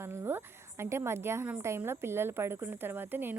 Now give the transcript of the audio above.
పనులు. అంటే మధ్యాహ్నం టైంలో పిల్లలు పడుకున్న తర్వాత నేను.